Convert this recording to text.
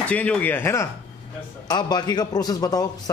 Change हो गया है ना। आप बाकी का प्रोसेस बताओ।